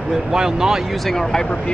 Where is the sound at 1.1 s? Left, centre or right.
Centre.